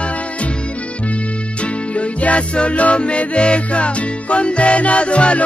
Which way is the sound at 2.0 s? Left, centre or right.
Left.